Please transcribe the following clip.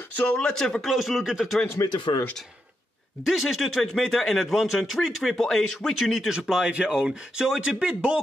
So let's have a closer look at the transmitter first. This is the transmitter and it runs on 3 AAA's, which you need to supply of your own. So it's a bit bulky.